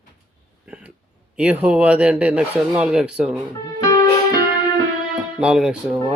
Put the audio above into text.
యెహోవాదే అంటే ఎన్ని అక్షరాలు? 4 అక్షరాలు. 4 అక్షరాలు.